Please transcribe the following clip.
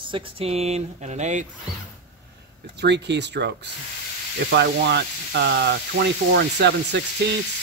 16 and an eighth, 3 keystrokes. If I want 24 and 7/16,